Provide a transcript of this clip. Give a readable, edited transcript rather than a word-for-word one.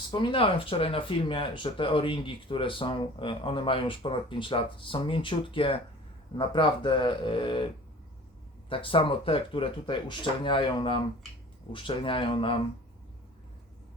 Wspominałem wczoraj na filmie, że te o-ringi, które są, one mają już ponad 5 lat, są mięciutkie, naprawdę tak samo te, które tutaj uszczelniają nam.